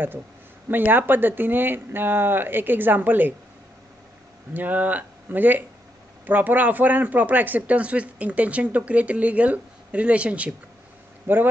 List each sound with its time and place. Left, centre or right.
0.7 s speech: right
4.6 s a man's voice: right
11.3 s speech: right